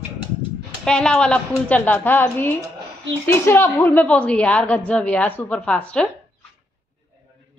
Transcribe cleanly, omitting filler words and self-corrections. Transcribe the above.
पहला वाला फूल चल रहा था, अभी तीसरा फूल में पहुंच गई यार, गजब यार, सुपर फास्ट।